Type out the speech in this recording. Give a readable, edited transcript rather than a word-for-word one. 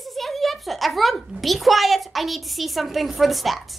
This is the end of the episode. Everyone, be quiet. I need to see something for the stats.